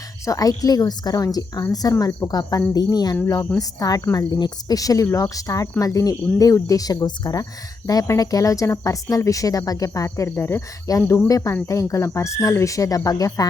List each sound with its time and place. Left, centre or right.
0.3 s speech: left
2.7 s jingle bell: left
3.6 s speech: left
7.9 s speech: left
10.2 s speech: left